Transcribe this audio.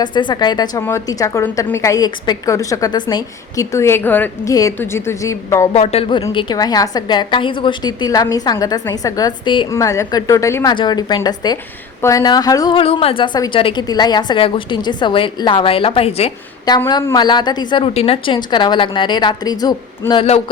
असते सकाळी, त्याच्यामुळं तिच्याकडून तर मी काही एक्सपेक्ट करू शकतच नाही की तू हे घर घे, तुझी तुझी बॉटल भरून घे किंवा ह्या सगळ्या काहीच गोष्टी तिला मी सांगतच नाही. सगळंच ते माझ्या टोटली माझ्यावर डिपेंड असते. पण हळूहळू माझा असा विचार आहे की तिला या सगळ्या गोष्टींची सवय लावायला पाहिजे. त्यामुळं मला आता तिचं रुटीनच चेंज करावं लागणार आहे. रात्री झोप लवकर.